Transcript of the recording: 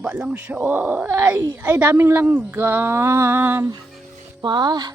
Ba lang siya. Oh, ay, daming langgam. Pa.